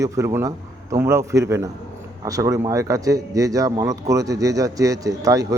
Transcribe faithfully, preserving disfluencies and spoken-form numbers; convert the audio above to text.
ফিরবো না, তোমরাও ফিরবে না। আশা করি মায়ের কাছে যে যা মানত করেছে, যে যা চেয়েছে তাই হয়ে।